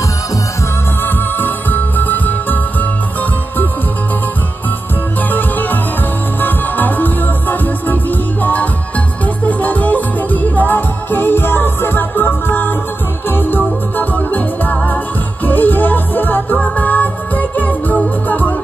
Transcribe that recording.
Adiós, adiós mi vida, esta es la despedida, que ya se va tu amante, que nunca volverá, que ya se va tu amante, que nunca volverá.